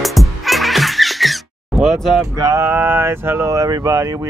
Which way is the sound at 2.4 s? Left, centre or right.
Right.